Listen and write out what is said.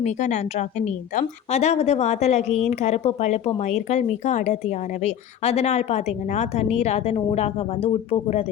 மிக நன்றாக நீந்தும். அதாவது வாத்தலகியின் கருப்பு பழுப்பு மயிர்கள் மிக அடர்த்தியானவை. அதனால் பார்த்தீங்கன்னா தண்ணீர் அதன் ஊடாக வந்து உட்புகிறது.